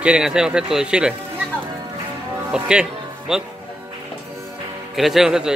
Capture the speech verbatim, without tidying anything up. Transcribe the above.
¿Quieren hacer un reto de chile? No. ¿Por qué? ¿Vos? ¿Querés hacer un reto de